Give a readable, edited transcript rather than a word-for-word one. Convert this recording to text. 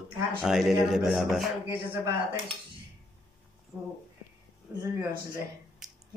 Aileleriyle beraber. Gece sabaha da bu üzülüyor size.